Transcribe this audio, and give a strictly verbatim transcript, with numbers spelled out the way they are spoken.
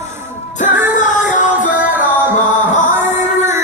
Take my arms that I might.